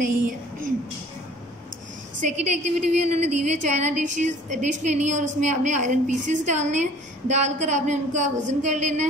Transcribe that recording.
नहीं है। Second activity भी उन्होंने दी हुई है, चाइना डिश लेनी है और उसमें आपने आयरन पीसेस डालने हैं, डालकर आपने उनका वज़न कर लेना है।